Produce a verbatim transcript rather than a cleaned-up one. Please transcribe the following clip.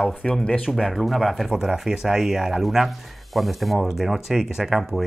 Opción de Superluna para hacer fotografías ahí a la luna cuando estemos de noche y que sacan pues.